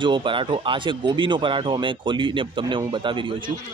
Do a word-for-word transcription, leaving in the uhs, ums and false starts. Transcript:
જો પરાઠો, આ છે ગોબીનો પરાઠો, અમે ખોલીને તમને હું બતાવી રહ્યો છું.